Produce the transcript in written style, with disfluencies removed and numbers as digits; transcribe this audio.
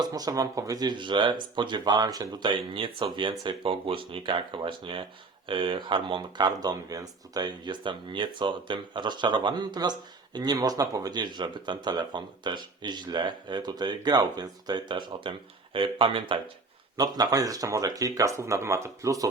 Muszę Wam powiedzieć, że spodziewałem się tutaj nieco więcej po głośnikach właśnie Harman Kardon, więc tutaj jestem nieco tym rozczarowany. Natomiast nie można powiedzieć, żeby ten telefon też źle tutaj grał, więc tutaj też o tym pamiętajcie. No to na koniec jeszcze może kilka słów na temat plusów.